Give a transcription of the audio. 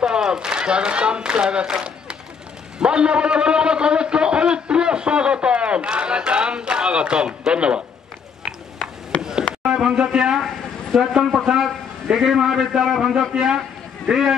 ସ୍ୱାଗତମ, ସ୍ୱାଗତମ। ମାନ୍ୟବର କଲେଜକୁ ଅଭିପ୍ରିୟ ସ୍ୱାଗତମ। ସ୍ୱାଗତମ, ସ୍ୱାଗତମ। ଧନ୍ୟବାଦ। ଭଞ୍ଜକିଆ, ଚୈତନ୍ୟ ପ୍ରସାଦ ଡିଗ୍ରୀ ମହାବିଦ୍ୟାଳୟ ଭଞ୍ଜକିଆ।